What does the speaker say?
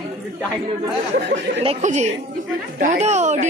ଦେଖୁଛି ମୁଁ ତ।